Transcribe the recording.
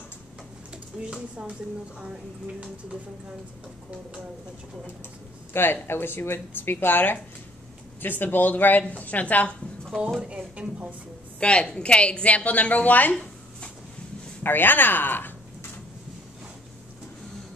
Usually sound signals are encoded into different kinds of code or electrical impulses. Good. I wish you would speak louder. Just the bold word, Chantel. Code and impulses. Good. Okay, example number one. Ariana.